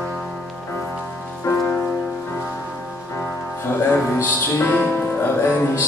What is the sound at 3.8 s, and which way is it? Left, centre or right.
Music, left.